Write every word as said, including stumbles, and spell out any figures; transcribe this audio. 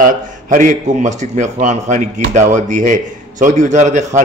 हर एक को मस्जिद में कुरान खानी की दावत दी है। सऊदी वज़ारत।